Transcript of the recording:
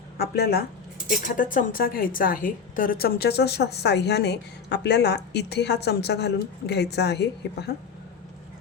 आपल्याला एखादा चमचा घ्यायचा आहे, तर चमच्याच्या साह्याने आपल्याला इथे हा चमचा घालून घ्यायचा आहे. हे पहा.